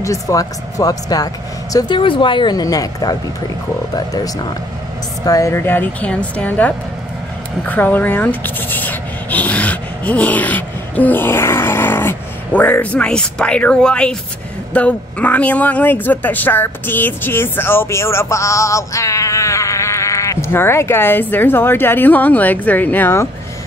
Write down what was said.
Just flops back. So if there was wire in the neck, that would be pretty cool, but there's not. Spider Daddy can stand up and crawl around. Where's my spider wife? The mommy long legs with the sharp teeth. She's so beautiful. Ah. All right, guys, there's all our daddy long legs right now.